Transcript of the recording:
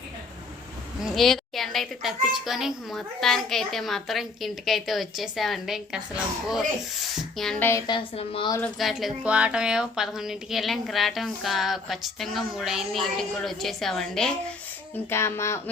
ఏదో ఎండ అయితే తప్పించుకొని ఇంక మొత్తానికైతే మాత్రం ఇంక ఇంటికైతే వచ్చేసామండి. ఇంక అసలు అబ్బో ఎండ అయితే అసలు మామూలుగా కావట్లేదు. పోవటం ఏమో 11ంటికి వెళ్ళాం, ఇంక రావటం ఇంకా ఖచ్చితంగా 3 అయింది. ఇంటికి కూడా వచ్చేసామండి. ఇంకా మా.